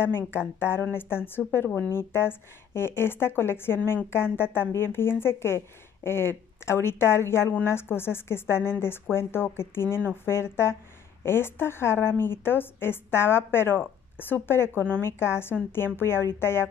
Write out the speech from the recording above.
Me encantaron, están súper bonitas. Esta colección me encanta también. Fíjense que ahorita hay algunas cosas que están en descuento o que tienen oferta. Esta jarra, amiguitos, estaba pero súper económica hace un tiempo y ahorita ya.